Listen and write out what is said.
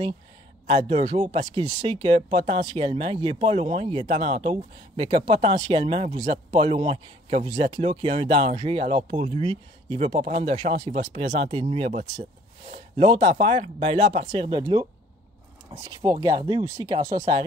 À 2 jours parce qu'il sait que potentiellement, il n'est pas loin, il est alentour, mais que potentiellement, vous n'êtes pas loin, que vous êtes là, qu'il y a un danger. Alors pour lui, il ne veut pas prendre de chance, il va se présenter de nuit à votre site. L'autre affaire, ben là, à partir de là, ce qu'il faut regarder aussi quand ça arrive,